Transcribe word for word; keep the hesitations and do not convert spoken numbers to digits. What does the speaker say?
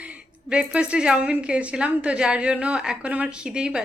ব্রেকফাস্টে চাউমিন খেয়েছিলাম, তো যার জন্য এখন আমার খিদেই পাচ্ছে।